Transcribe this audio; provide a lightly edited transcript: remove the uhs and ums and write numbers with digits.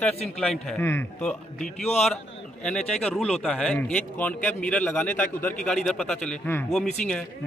तरफ से इंक्लाइंड है, तो डीटीओ और एनएचआई का रूल होता है एक कॉनकेव मिरर लगाने ताकि उधर की गाड़ी इधर पता चले, वो मिसिंग है।